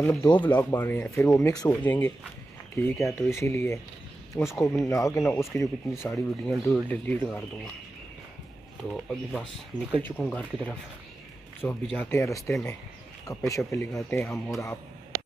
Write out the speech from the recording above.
मतलब दो व्लॉग बन रहे हैं, फिर वो मिक्स हो जाएंगे, ठीक है। तो इसीलिए उसको बना के ना उसकी जो इतनी सारी वीडियो डिलीट कर दूँगा। तो अभी बस निकल चुका हूँ घर की तरफ। सो अभी जाते हैं, रास्ते में गप्पे शप्पे लगाते हैं हम और आप।